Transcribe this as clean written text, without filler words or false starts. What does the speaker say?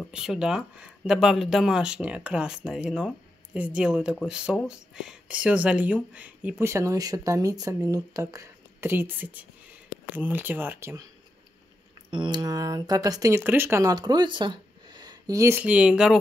Сюда добавлю домашнее красное вино, сделаю такой соус, все залью, и пусть оно еще томится минут так 30 в мультиварке. Как остынет крышка, она откроется. Если горох